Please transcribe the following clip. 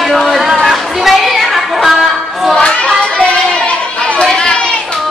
Yun. Si Maylin nakakuha. So, 220 pesos.